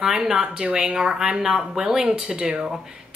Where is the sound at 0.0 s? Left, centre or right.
Centre.